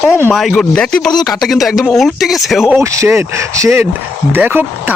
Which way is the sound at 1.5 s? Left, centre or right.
Centre.